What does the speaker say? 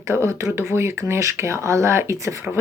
трудової книжки, але і цифровий.